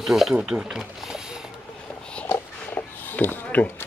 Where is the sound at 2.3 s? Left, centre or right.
Left.